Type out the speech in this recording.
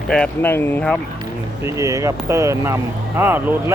8-1ครับ พี่เอกับเตอร์นำอ้าวหลุด